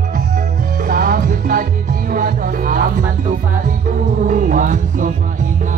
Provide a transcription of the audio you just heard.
Safi tajid iwadon aman tu pariku wan sofa.